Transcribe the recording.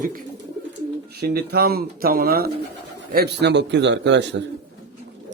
Şimdi tam tamına hepsine bakıyoruz arkadaşlar.